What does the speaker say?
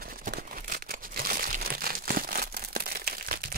(no speech)